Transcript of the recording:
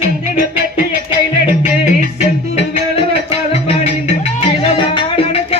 சந்தன பெட்டிய கையில் எடுத்து செந்தூர் வேலவர் பாதம் பணிந்து.